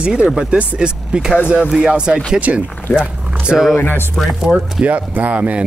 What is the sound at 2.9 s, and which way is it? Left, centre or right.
Speech, left.